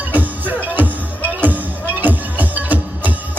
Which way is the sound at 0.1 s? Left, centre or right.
Right.